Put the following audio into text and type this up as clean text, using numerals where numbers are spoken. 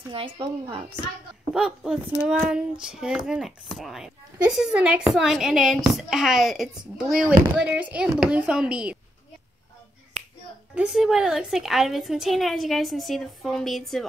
Nice bubble pops. Well, let's move on to the next slime. This is the next slime, and it's blue with glitters and blue foam beads. This is what it looks like out of its container. As you guys can see, the foam beads have